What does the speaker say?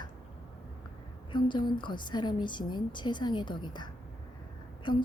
평정은 겉사람이 지닌 최상의 덕이다.